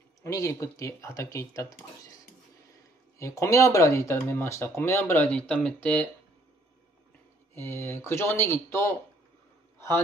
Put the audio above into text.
おにぎり食って畑行ったって感じです。米油で炒めました。米油で炒めて、九条ネギと葉